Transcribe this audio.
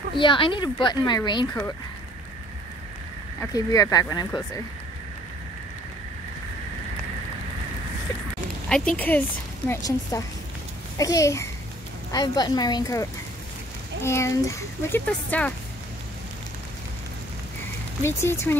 Yeah, I need to button my raincoat. Okay, be right back when I'm closer. I think because merch and stuff. Okay, I've buttoned my raincoat. And look at the stuff. BT 20.